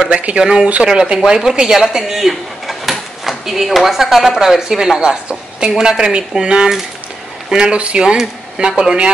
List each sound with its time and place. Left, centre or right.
0.4 s speech: centre